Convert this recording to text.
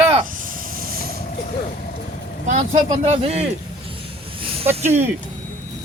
515, 20, 25।